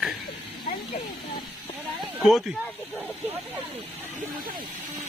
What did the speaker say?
కోతి.